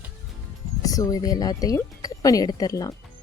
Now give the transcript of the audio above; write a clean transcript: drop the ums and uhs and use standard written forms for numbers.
So இது எல்லாத்தையும் cut பண்ணி எடுத்துடலாம்.